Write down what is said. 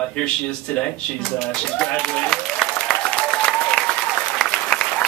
Here she is today. She's graduated.